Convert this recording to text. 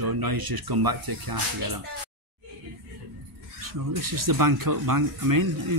So now he's just gone back to the car to get them. So this is the Bangkok Bank I'm in.